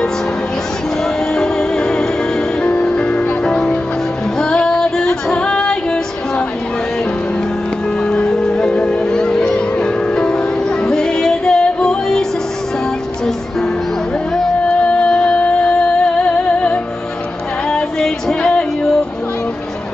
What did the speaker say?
But the tigers come with their voices soft as thunder, as they tear your.